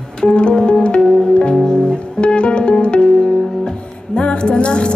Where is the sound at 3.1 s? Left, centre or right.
Left.